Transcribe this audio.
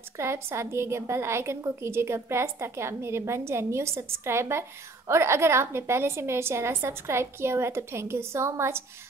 Subscribe, साथ दिए गए बेल आइकन को कीजिएगा प्रेस ताकि आप मेरे बन जाए न्यू सब्सक्राइबर। और अगर आपने पहले से मेरे चैनल सब्सक्राइब किया हुआ है तो thank you so much.